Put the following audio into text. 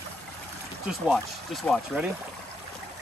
Just watch, just watch. Ready?